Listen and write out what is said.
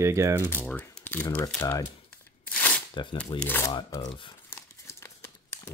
Again, or even Riptide. Definitely a lot of